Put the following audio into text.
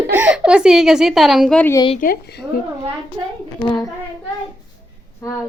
પછી ઈ કે સીતારામ કરીએ ઈ કે. હા. હા.